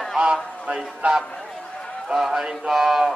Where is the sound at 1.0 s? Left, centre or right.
Right.